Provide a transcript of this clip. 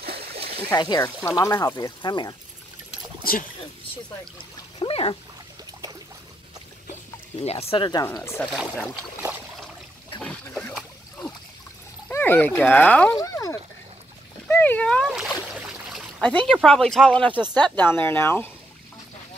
Okay, here. Let Mama help you. Come here. She's like, come here. Yeah, set her down on that stuff out down. There you go. There you go. I think you're probably tall enough to step down there now.